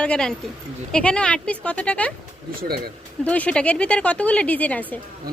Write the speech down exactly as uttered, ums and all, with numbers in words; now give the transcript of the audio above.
Guarantee. এখানেও আট piece কত টাকা? দুশো টাকা। দুইশো টাকা। এর ভিতরে কতগুলো ডিজাইন আছে?